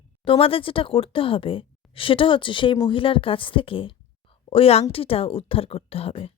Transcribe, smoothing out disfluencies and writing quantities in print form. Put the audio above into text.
তোমাদের যেটা করতে হবে সেটা হচ্ছে সেই মহিলার কাছ থেকে ওই আংটিটা উদ্ধার করতে হবে।